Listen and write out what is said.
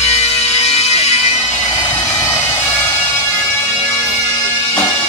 (no speech)